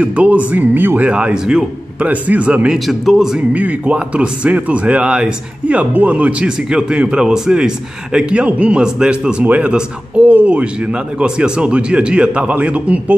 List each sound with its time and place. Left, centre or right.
0.0 s speech: right
0.5 s speech: right
1.3 s a man's voice: centre
2.0 s speech: right
2.7 s speech: centre
3.3 s a man's voice: right